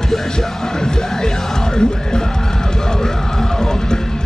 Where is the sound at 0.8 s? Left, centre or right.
Left.